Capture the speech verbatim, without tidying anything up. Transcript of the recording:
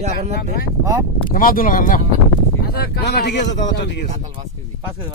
আবার মাপ মাপ। মাপ দিল না। না না, ঠিক আছে দাদা, ঠিক আছে। পাঁচ কেজি। পাঁচ কেজি।